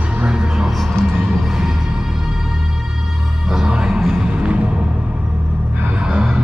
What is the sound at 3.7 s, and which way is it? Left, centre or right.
Music, right.